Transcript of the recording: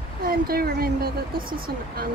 And do remember that this is an